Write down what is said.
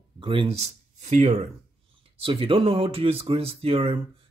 Green's theorem. So if you don't know how to use Green's theorem,